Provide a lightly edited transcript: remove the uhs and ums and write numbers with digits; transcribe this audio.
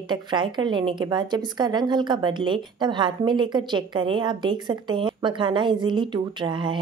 तक फ्राई कर लेने के बाद जब इसका रंग हल्का बदले तब हाथ में लेकर चेक करें। आप देख सकते हैं मखाना इजीली टूट रहा है।